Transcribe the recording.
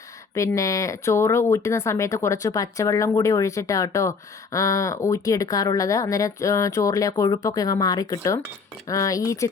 പിന്നെ ചോറ് ഊറ്റുന്ന സമയത്ത് കുറച്ച് പച്ചവെള്ളം കൂടി ഒഴിച്ചിട്ടാണ് കേട്ടോ ഊറ്റിയെടുക്കാറുള്ളത്. അന്നേരം ചോറിലെ കൊഴുപ്പൊക്കെ അങ്ങ് മാറിക്കിട്ടും. ഈ.